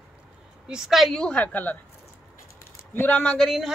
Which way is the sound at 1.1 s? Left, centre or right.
Centre.